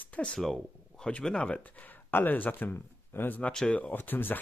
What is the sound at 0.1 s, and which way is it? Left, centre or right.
Speech, centre.